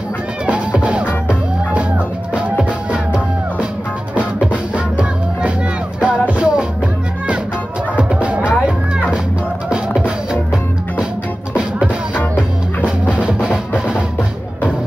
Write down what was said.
Хорошо. Ай.